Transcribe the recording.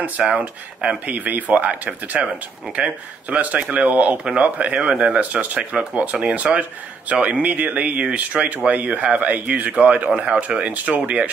Sound, and PV for active deterrent. Okay, so let's take a little open up here and then let's just take a look what's on the inside. So immediately, straight away, you have a user guide on how to install the